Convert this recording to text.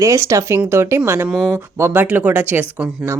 ఇదే స్టఫింగ్ తోటి మనము బొబ్బట్లు కూడా చేసుకుంటున్నాము.